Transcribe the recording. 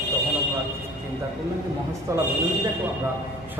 তখন আমরা চিন্তা করলাম যে মহেশতলা বিরোধীটাকেও আমরা।